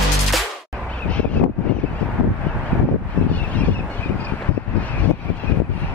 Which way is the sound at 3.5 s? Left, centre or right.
Left.